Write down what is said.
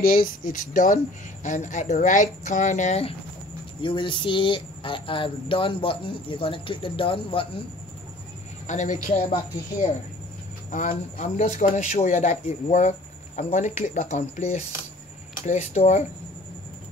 It is, it's done. And at the right corner you will see a done button. You're going to click the done button and then we carry back to here. And I'm just going to show you that it worked. I'm going to click back on Play Store.